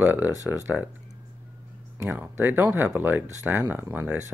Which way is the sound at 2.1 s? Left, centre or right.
Right.